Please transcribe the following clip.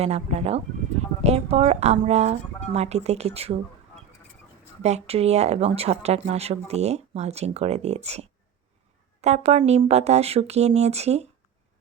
আপনারাও। এরপর আমরা মাটিতে কিছু ব্যাকটেরিয়া এবং ছত্রাকনাশক দিয়ে মালচিং করে দিয়েছি। তারপর নিম পাতা শুকিয়ে নিয়েছি।